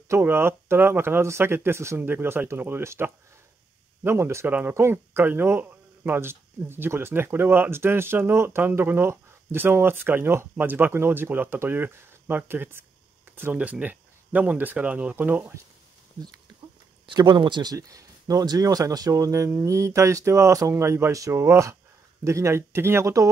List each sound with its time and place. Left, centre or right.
0.2 s speech: right
4.5 s speech: right
17.0 s speech: right
17.7 s speech: right